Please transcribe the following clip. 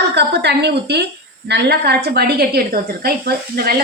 Cup தண்ணி ஊற்றி நல்லா கரைச்சி வடிகட்டி எடுத்து வச்சுருக்கேன். இப்போ இந்த வெள்ளை.